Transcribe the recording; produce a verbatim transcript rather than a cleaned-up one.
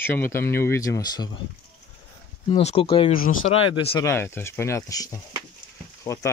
Что мы там не увидим особо. Ну, насколько я вижу, ну, сарай да и сарай. То есть понятно, что хватает.